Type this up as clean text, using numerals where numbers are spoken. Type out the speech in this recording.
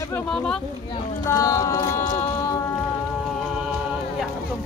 Hebben we mama? Ja.